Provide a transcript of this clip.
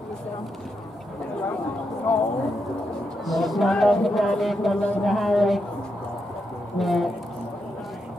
There's one down to Granny, one down to Harry. No.